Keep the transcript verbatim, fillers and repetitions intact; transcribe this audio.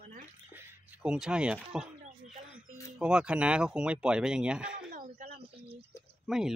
คงใช่อ่ะ เพราะ กะหล่ำดอกหรือกะหล่ำปี เพราะว่าคะน้าเขาคงไม่ปล่อยไปอย่างเงี้ย กะหล่ำดอกหรือกะหล่ำปี ไม่